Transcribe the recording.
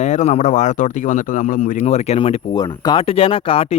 നേരെ നമ്മുടെ വാഴത്തോട്ടത്തേക്ക് വന്നിട്ട് നമ്മൾ മുരിങ്ങ പറിക്കാൻ വേണ്ടി പോവുകയാണ്. കാട്ടുചേന, കാട്ടു.